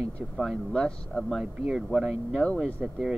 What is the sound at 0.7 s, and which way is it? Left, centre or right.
Speech, centre.